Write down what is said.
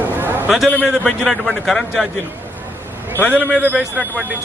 ప్రజల మీద పెంచినటువంటి కరెంట్ ఛార్జీలు, ప్రజల మీద వేసినటువంటి.